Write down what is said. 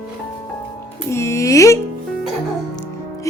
ই।